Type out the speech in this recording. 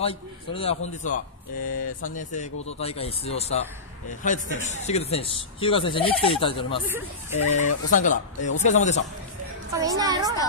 はい、それでは本日は、3年生合同大会に出場した、隼人選手、しぐる選手、日向選手に来ていただいております。お三方、お疲れ様でした。これみんなやろうよ。